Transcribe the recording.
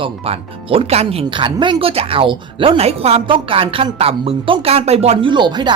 ต้องปั่น ผลการแข่งขันแม่งก็จะเอา แล้วไหนความต้องการขั้นต่ำมึงต้องการไปบอลยุโรปให้ได้